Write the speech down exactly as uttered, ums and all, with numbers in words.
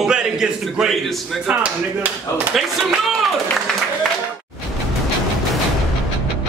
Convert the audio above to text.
Bet against the greatest. Time, nigga. Make some noise!